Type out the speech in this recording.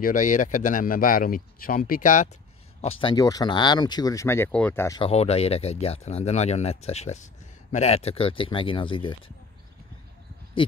Odaérek, de nem, mert várom itt Sampikát, aztán gyorsan a három csigót, és megyek oltásra, ha odaérek egyáltalán, de nagyon necces lesz, mert eltökölték megint az időt. Itt.